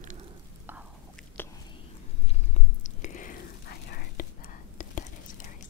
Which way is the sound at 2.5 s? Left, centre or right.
Left.